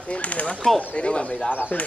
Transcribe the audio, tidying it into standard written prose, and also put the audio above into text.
Call. 因為未打㗎。